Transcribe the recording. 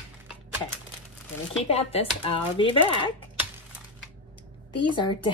Okay, I'm gonna keep at this. I'll be back. These are